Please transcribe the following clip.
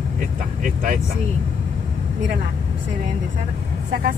Esta. Sí. Mírala, se vende. Esa casa.